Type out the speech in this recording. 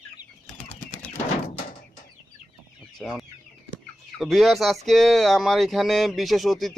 আচ্ছা, তো ভিউয়ার্স, আজকে আমার এখানে বিশেষ অতিথি।